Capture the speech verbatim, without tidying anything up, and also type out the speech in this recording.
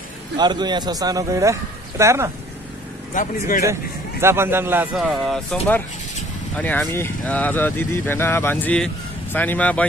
अर्को यहाँ छ सानो गैडा, यता हेर्न, जापानिज गैडा, जापान जानु लाग्छ सोमबार। अनि हामी आज दिदी, भेना, भान्जी, सानीमा, बहिनी।